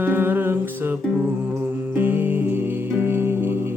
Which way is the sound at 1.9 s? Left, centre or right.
Right.